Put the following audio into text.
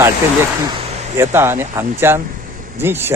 साळपे लेक येता आनी हांगच्यान जी.